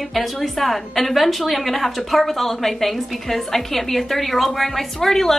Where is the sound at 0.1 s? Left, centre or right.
Centre.